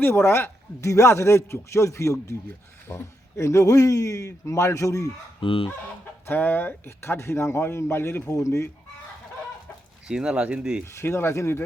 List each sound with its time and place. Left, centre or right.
0.0 s a man's voice: left
6.2 s speech: left
10.1 s speech: centre
10.8 s speech: left